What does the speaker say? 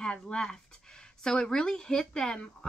Had left. So it really hit them.